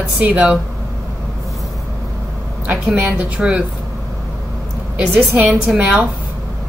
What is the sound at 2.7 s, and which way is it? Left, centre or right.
Speech, centre.